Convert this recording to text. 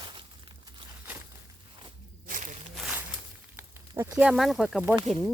แต่เคียมันข่อยก็บ่เห็น